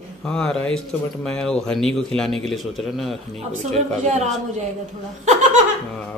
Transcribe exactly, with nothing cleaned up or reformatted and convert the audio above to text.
हाँ राइस तो, बट मैं वो हनी को खिलाने के लिए सोच रहा ना, हनी को अब सुबह मुझे आराम हो जाएगा थोड़ा। हाँ।